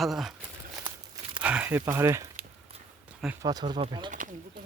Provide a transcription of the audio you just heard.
এই পাহাড়ে অনেক পাথর পাবেন।